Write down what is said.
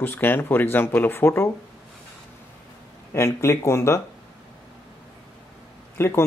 To scan, for example, a photo, and click on the